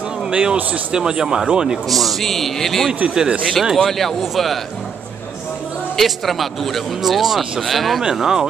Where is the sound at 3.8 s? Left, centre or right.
Centre.